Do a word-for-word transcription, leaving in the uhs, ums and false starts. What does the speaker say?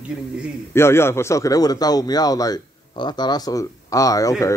Get in your head. Yeah, yeah, for sure. Cause they would have thrown me out like, oh, I thought I saw. All right, okay.